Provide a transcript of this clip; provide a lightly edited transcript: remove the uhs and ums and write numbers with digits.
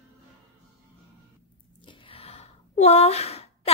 와.